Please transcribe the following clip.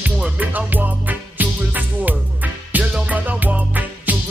More me a walk in jewel store. Yellow man a walk in jewel.